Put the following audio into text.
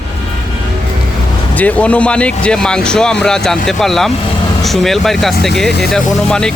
যে অনুমানিক যে মাংস আমরা জানতে পারলাম সুমেল ভাইয়ের কাছ থেকে, এটা অনুমানিক।